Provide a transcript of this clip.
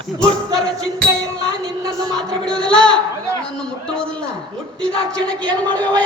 ಮುಟ್ಟರೆ ಚಿಂತೆ ಇಲ್ಲ, ನಿನ್ನನ್ನು ಮಾತ್ರ ಬಿಡುವುದಿಲ್ಲ. ನನ್ನನ್ನು ಮುಟ್ಟುವುದಿಲ್ಲ. ಮುಟ್ಟಿದ ಕ್ಷಣಕ್ಕೆ ಏನು ಮಾಡುವ?